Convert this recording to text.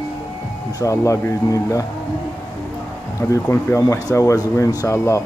ان شاء الله بإذن الله غادي يكون فيها محتوى زوين ان شاء الله.